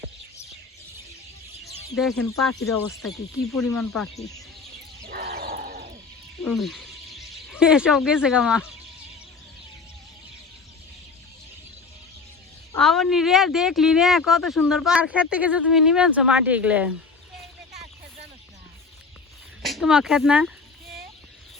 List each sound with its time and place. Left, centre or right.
1.6 s speech: centre
5.0 s a sound: right
6.4 s speech: centre
12.8 s speech: centre
19.6 s speech: centre